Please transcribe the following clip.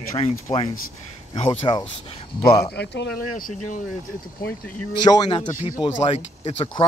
Trains, planes, and hotels. But I told that lady, I said, you know, at the point that you really showing that to people is like it's a crime.